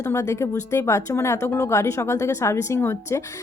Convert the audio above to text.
তোমরা দেখে বুঝতেই পারছো, মানে এতগুলো গাড়ি সকাল থেকে সার্ভিসিং হচ্ছে।